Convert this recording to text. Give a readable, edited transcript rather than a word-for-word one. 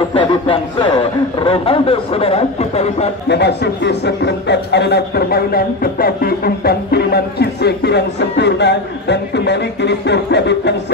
Forkabi Tangsel. Ronaldo, saudara, kita lihat memasuki seperempat arena permainan, tetapi umpan kiriman Cise kurang sempurna dan kembali kini Forkabi Tangsel.